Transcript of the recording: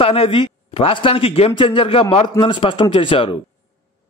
అనేది రాష్ట్రానికి గేమ్ చేంజర్గా మారుతుందని స్పష్టం చేశారు.